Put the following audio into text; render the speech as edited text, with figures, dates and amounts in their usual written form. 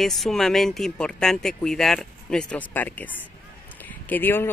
Es sumamente importante cuidar nuestros parques. Que Dios